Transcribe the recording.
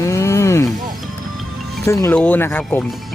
เพิ่งรู้นะครับผม